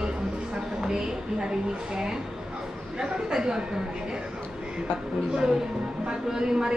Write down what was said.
Untuk Saturday di hari weekend. Berapa kita jual kemarin? 45. 45.